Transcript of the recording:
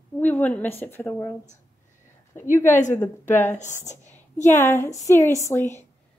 We wouldn't miss it for the world. You guys are the best. Yeah, seriously.